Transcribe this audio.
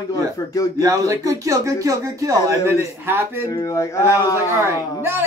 Going for good, Yeah, I was like, good kill, good kill, good kill. And then it happened, like, and I was like, all right, not